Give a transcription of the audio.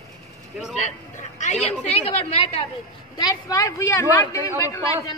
Sir, I am saying about my topic. That's why we are not living better life than.